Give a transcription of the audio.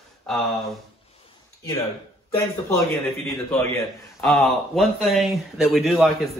You know, things to plug in if you need to plug in. One thing that we do like is the